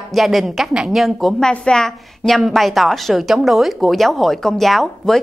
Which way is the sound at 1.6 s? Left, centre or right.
Centre.